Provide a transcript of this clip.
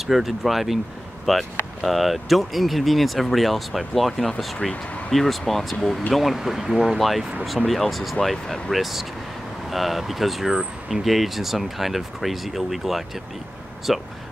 Spirited driving, but don't inconvenience everybody else by blocking off a street. Be responsible. You don't want to put your life or somebody else's life at risk because you're engaged in some kind of crazy illegal activity. So,